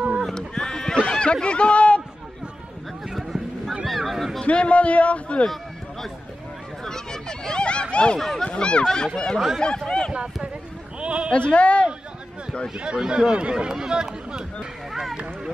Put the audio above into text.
Saki, kom op! Twee man hier achter. Oh, elleboog. Dat is een elleboog. En twee! Kijk, het twee man.